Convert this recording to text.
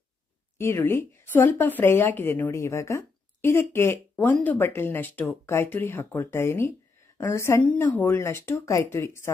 ಈರುಳ್ಳಿ ಸ್ವಲ್ಪ ಫ್ರೈ ಆಗಿದೆ ನೋಡಿ. ಇವಾಗ ಇದಕ್ಕೆ ಒಂದು ಬಟ್ಟಲಿನಷ್ಟು ಕಾಯಿ ತುರಿ ಹಾಕ್ಕೊಳ್ತಾ ಇದ್ದೀನಿ. ಒಂದು ಸಣ್ಣ ಹೋಳ್ನಷ್ಟು ಕಾಯಿ ತುರಿ.